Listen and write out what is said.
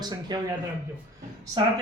સંખ્યાઓ યાદ રાખજો. 7.